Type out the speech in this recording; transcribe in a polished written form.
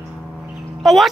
Oh, what?